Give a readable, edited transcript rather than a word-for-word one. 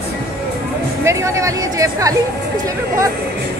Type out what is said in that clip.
मेरी होने वाली है जेब खाली, इसलिए मैं बहुत।